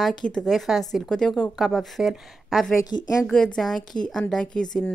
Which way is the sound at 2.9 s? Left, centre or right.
Left.